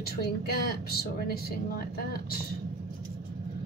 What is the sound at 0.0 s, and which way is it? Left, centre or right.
A woman's voice, left.